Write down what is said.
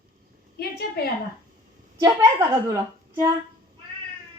ये चहा प्यायला. चहा प्यायचा का तुला चहा?